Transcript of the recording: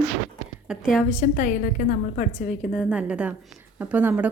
അത്യാവശ്യം തയ്യലൊക്കെ നമ്മൾ പഠിച്ചു വയ്ക്കുന്നത് നല്ലതാണ്. അപ്പോൾ നമ്മുടെ